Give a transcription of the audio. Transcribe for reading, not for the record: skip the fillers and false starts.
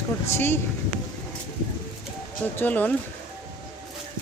করছি। তো চলুন।